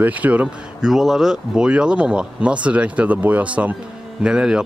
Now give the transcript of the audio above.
Bekliyorum. Yuvaları boyayalım ama nasıl renklerde boyasam, neler